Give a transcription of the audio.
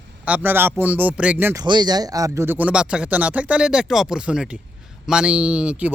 আপনার আপন বউ প্রেগনেন্ট হয়ে যায়, আর যদি কোনো বাচ্চা কাচ্চা না থাকে, তাহলে এটা একটা অপরচুনিটি, মানে কি।